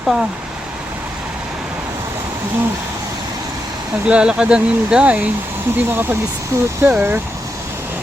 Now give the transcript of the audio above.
Pa. Oh, naglalakad ang hinday. Hindi makapag-scooter.